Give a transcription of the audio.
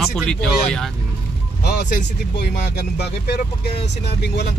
Politiko yan. Oo, sensitive po yung mga ganung bagay. Pero pag sinabing walang